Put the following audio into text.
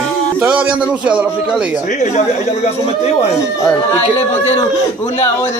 ¿Ustedes habían denunciado a la fiscalía? Sí, ella lo había sometido a él. Ahí le pusieron una orden.